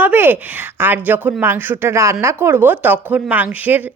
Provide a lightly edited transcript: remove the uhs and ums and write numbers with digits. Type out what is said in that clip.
হবে। আর যখন মাংসটা রান্না করব তখন মাংসের